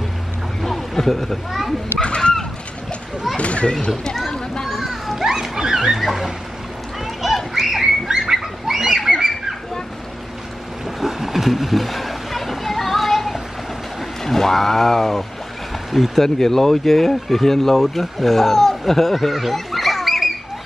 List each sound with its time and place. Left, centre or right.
0.6 s a sound: centre
2.0 s goose: left
3.3 s a child's voice: left
4.6 s children playing: centre
5.5 s speech: centre
7.2 s a sound: centre
8.1 s bird: centre
11.0 s splash: centre
14.2 s speech: centre
19.1 s a sound: centre